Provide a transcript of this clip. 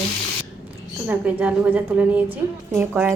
তো দেখো এই যে আলু ভাজা তুলে নিয়েছি, নিয়ে কড়াই।